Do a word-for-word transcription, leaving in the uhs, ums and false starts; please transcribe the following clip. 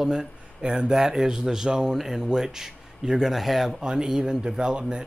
And that is the zone in which you're gonna have uneven development.